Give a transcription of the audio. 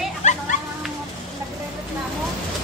Ako na nga ang nagre-reklamo.